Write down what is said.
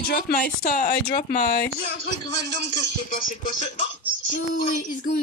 Drop my star. I drop my. J'ai un truc random que je sais pas c'est quoi. C'est. Oh. Oh, wait, it's going.